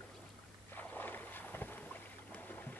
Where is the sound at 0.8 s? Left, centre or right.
Left.